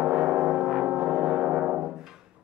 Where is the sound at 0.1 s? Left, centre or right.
Centre.